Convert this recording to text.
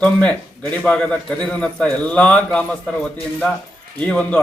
ಮತ್ತೊಮ್ಮೆ ಗಡಿಭಾಗದ ಕದಿರನತ್ತ ಎಲ್ಲ ಗ್ರಾಮಸ್ಥರ ವತಿಯಿಂದ ಈ ಒಂದು.